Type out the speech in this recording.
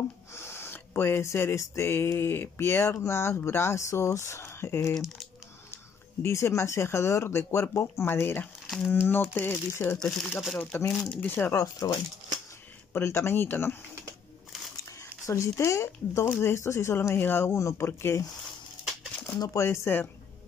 Puede ser piernas, brazos. Dice masajeador de cuerpo madera. No te dice específica, pero también dice rostro, bueno, por el tamañito, ¿no? Solicité dos de estos y solo me ha llegado uno porque no puede ser.